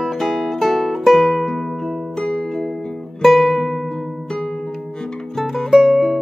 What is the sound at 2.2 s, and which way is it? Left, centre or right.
Music, centre.